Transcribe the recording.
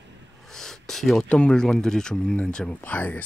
뒤에 어떤 물건들이 좀 있는지 한번 봐야겠어요.